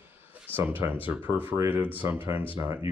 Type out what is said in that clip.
Sometimes they're perforated, sometimes not. You